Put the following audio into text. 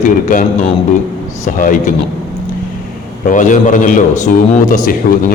തീർക്കാൻ നോമ്പ് സഹായിക്കുന്നു. പ്രവാചകൻ പറഞ്ഞല്ലോ, സൂമു തസിഹു, നിങ്ങൾ